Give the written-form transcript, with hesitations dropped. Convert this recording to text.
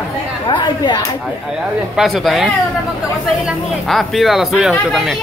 Allá hay espacio también. Ah, pida la suya usted también.